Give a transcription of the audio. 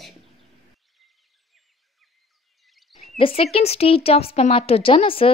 The second stage of spermatogenesis